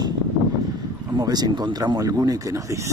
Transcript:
Vamos a ver si encontramos alguno y que nos dice.